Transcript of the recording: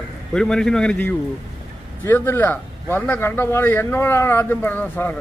ഒരു മനുഷ്യനും അങ്ങനെ ചെയ്യുവോ? ചെയ്യത്തില്ല. വന്ന കണ്ടപാട് എന്നോടാണ് ആദ്യം പറഞ്ഞത് സാറ്.